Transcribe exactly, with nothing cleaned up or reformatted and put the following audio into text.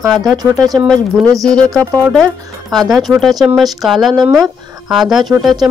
आधा छोटा चम्मच भुने जीरे का पाउडर, आधा छोटा चम्मच काला नमक, आधा छोटा चम्मच।